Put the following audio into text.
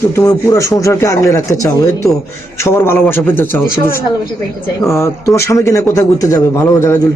তো তুমি পুরো সংসারকে আগলে রাখতে চাও, এই তো সবার ভালোবাসা পেতে চাও শুধু। সবার ভালোবাসা পেতে চাই। তোমার স্বামীকে না কোথায় ঘুরতে যাবে, ভালো জায়গায়?